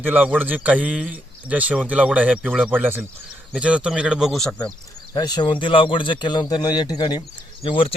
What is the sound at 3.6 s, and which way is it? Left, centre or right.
Speech, right.